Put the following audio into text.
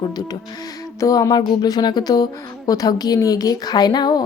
দুটো। তো আমার গুবলু সোনাকে তো কোথাও গিয়ে নিয়ে গিয়ে খায় না ও।